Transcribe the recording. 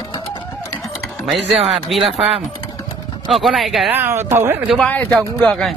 Máy gieo hạt Vinafarm. Con này kể ra thầu hết ở chỗ bãi trồng cũng được này.